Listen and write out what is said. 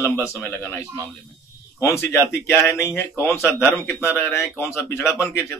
लंबा समय लगाना इस मामले में। कौन सी जाति क्या है नहीं है, कौन सा धर्म कितना रह रहे हैं, कौन सा पिछड़ापन के क्षेत्र।